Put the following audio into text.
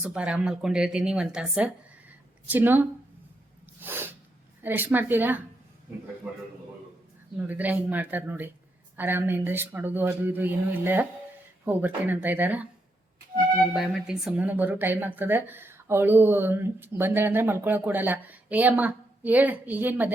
ಸ್ವಲ್ಪ ಆರಾಮ್ ಮಲ್ಕೊಂಡು ಹೇಳ್ತೀನಿ ಒಂದು ತಾಸು. ಚಿನ್ನು, ರೆಸ್ಟ್ ಮಾಡ್ತೀರಾ? ನೋಡಿದ್ರೆ ಹಿಂಗೆ ಮಾಡ್ತಾರೆ ನೋಡಿ. ಆರಾಮ ಏನು ರೆಸ್ಟ್ ಮಾಡೋದು ಅದು ಇದು ಏನೂ ಇಲ್ಲ. ಹೋಗಿ ಬರ್ತೀನಿ ಅಂತ ಇದ್ದಾರೆ. ಬಾಯ್ ಮಾಡ್ತೀನಿ. ಸಮೂನು ಬರೋ ಟೈಮ್ ಆಗ್ತದೆ. ಅವಳು ಬಂದಳಂದ್ರೆ ಮಲ್ಕೊಳಕ್ಕೆ ಕೊಡಲ್ಲ. ಏ ಅಮ್ಮ, ಹೇಳು, ಈಗೇನು ಮಧ್ಯಾಹ್ನ.